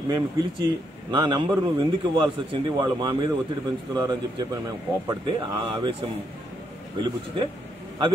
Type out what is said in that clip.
మేము పిలిచి నా నెంబరు నువ్వు ఎందుకు ఇవ్వాల్సి వచ్చింది, వాళ్ళు మా మీద ఒత్తిడి పెంచుతున్నారని చెప్పి మేము కోప్పడితే, ఆ ఆవేశం వెలిబుచ్చితే.